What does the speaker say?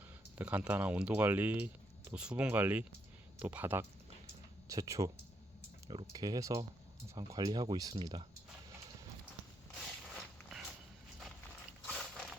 간단한 온도 관리, 또 수분 관리, 또 바닥 제초 이렇게 해서 항상 관리하고 있습니다.